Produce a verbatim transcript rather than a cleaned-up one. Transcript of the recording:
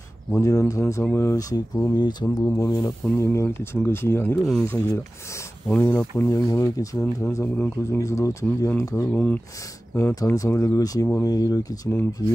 문제는 탄수화물 식품이 전부 몸에 나쁜 영향을 끼치는 것이 아니라는 사실이다. 몸에 나쁜 영향을 끼치는 탄수화물은 그 중에서도 정제한 가공 어, 탄수화물, 그것이 몸에 해를 끼치는 비율.